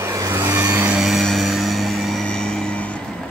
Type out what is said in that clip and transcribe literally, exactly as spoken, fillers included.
(no speech)